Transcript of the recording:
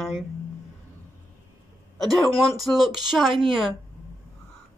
I don't want to look shinier.